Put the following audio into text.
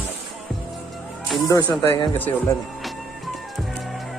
Indoors lang tayo ngayon kasi ulan.